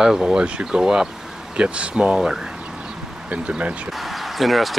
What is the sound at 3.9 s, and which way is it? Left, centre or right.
Basketball bounce, centre.